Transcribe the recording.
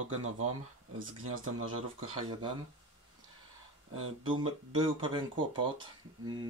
Halogenową z gniazdem na żarówkę H1. Był pewien kłopot.